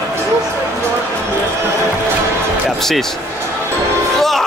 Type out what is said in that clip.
Ja, precies.